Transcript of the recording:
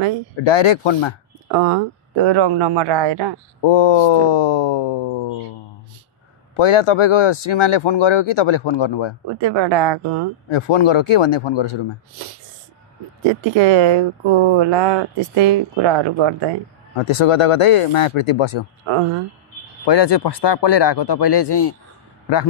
Direct फोनमा? अँ, त्यो रङ नम्बर आएर। ओ, पहिला तपाईँको श्रीमानले फोन गर्यो कि तपाईँले फोन गर्नुभयो? उतैबाट आएको। ए, फोन गर्यो, के भन्दै फोन गर्यो सुरुमा? त्यत्तिकै को होला त्यस्तै कुराहरू गर्दै। त्यसो गर्दा गर्दै माया प्रीति बस्यो। अँ। पहिला चाहिँ प्रस्ताव कसले राख्यो? तपाईँले चाहिँ राख्नु।